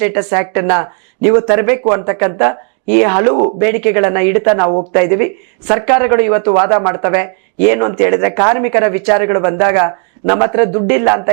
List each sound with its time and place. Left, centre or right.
0.0 s speech: centre